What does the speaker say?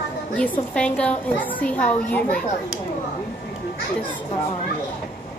Get some Fango and see how you rate. This.